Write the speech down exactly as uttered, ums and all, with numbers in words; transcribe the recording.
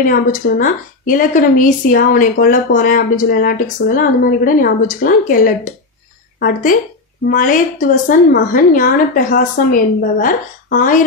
ஞாபகம் வச்சுக்கணும்னா இலக்கணம் ஈஸியாக உன்னை கொல்ல போகிறேன் அப்படின்னு சொல்லி எல்லாத்துக்கும் சொல்லலாம். அது மாதிரி கூட ஞாபகம் வச்சுக்கலாம், கெல்லட். அடுத்து மலையத்துவசன் மகன் ஞானப்பிரகாசம் என்பவர் ஆயிரத்தி.